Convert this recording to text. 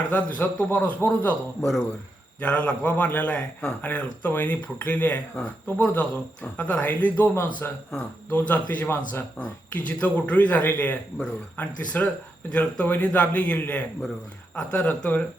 8-10 दिवसात तो माणूस मरून जातो. ज्याला लकवा मारलेला आहे आणि रक्तवाहिनी फुटलेली आहे तो मरून जातो. आता राहिली दोन माणसं, दोन जातीची माणसं की जिथं गुठळी झालेली आहे आणि तिसरं म्हणजे रक्तवाहिनी दाबली गेलेली आहे. आता रक्त.